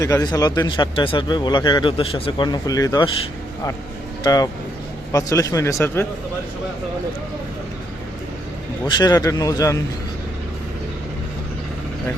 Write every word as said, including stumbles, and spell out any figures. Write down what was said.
গাজী সালাউদ্দিন সাতটায় ছাড়বে। ভোলা খেয়াঘাটের উদ্দেশ্যে আছে কর্ণফুলী দশ, আটটা পাঁচচল্লিশ মিনিটে ছাড়বে। বসিরহাটের নৌযান।